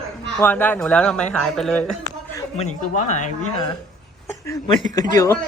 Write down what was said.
ว่าได้หนูแล้วทำไมหายไปเลย มื้อนี้คือว่าหายวิหา มื้อนี้ก็อยู่